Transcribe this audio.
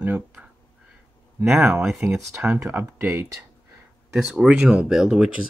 Nope. Now I think it's time to update this original build, which is